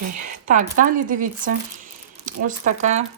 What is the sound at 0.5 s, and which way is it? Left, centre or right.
Speech, right.